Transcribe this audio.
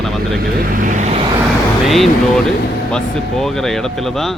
வந்திருக்குது. Main road bus போகிற இடத்துல தான்.